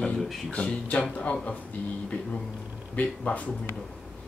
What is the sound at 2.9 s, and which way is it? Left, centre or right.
Speech, left.